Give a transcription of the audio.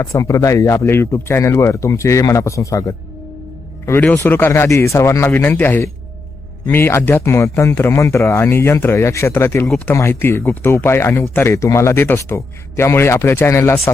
संप्रदाय या आपल्या यूट्यूब चॅनलवर तुमचे मनापासून स्वागत. व्हिडिओ सुरू करण्याआधी सर्वांना विनंती आहे, मी अध्यात्म, तंत्र, मंत्र आणि यंत्र या क्षेत्रातील गुप्त माहिती, गुप्त उपाय आणि उतारे तुम्हाला देत असतो. त्यामुळे आपल्या चॅनलला.